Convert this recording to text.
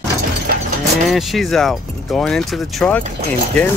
And she's out, going into the truck and getting